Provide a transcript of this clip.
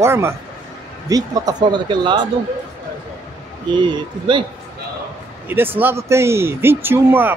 20 plataformas daquele lado. E tudo bem? E desse lado tem 21.